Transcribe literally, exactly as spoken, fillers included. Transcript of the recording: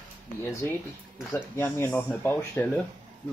Wie ihr seht, ich, wir haben hier noch eine Baustelle.